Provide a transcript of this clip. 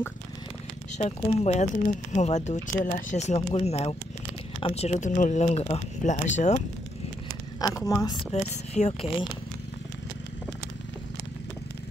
Și acum băiatul mă va duce la șezlongul meu. Am cerut unul lângă plajă. Acum sper să fie ok.